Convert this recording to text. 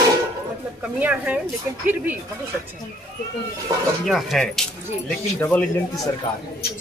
मतलब कमियां हैं, लेकिन फिर भी बहुत अच्छा है। कमियां हैं, लेकिन डबल इंजन की सरकार है।